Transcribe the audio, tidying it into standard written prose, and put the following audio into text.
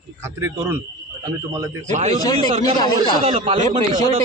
खात्री करून आम्ही तुम्हाला ते प्रेशर टेक्निक आहे का? हे प्रेशर.